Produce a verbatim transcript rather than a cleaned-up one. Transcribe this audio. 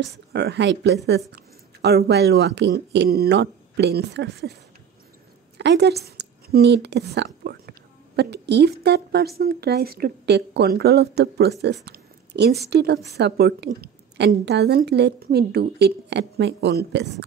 Or high places or while walking in not plain surface. I just need a support. But if that person tries to take control of the process instead of supporting and doesn't let me do it at my own pace,